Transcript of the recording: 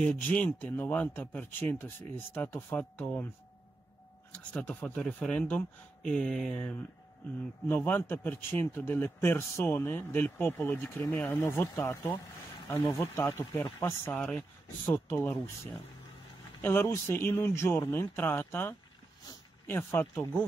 E gente, 90% è stato fatto referendum e 90% delle persone del popolo di Crimea hanno votato per passare sotto la Russia. E la Russia in un giorno è entrata e ha fatto.